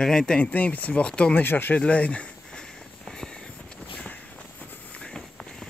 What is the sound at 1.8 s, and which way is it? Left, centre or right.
Speech, left.